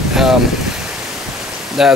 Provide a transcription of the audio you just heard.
That